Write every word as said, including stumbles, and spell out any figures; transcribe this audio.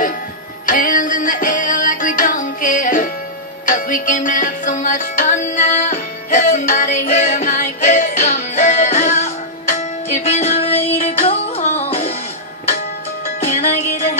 Hands in the air like we don't care. 'Cause we came to have so much fun now. That somebody here might get some now. If you're not ready to go home, can I get a